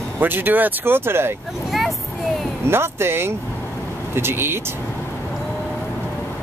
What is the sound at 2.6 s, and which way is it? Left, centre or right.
Speech, right.